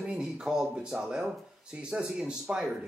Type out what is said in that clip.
Mean he called Betzalel? So he says he inspired him.